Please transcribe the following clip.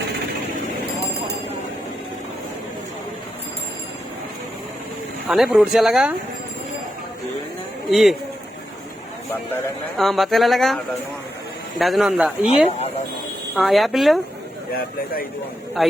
అనే ఫ్రూట్స్ ఎలాగా? ఇవి బత్తాయిలు ఎలాగా? డజన్ ఉందా? ఇవి యాపిల్?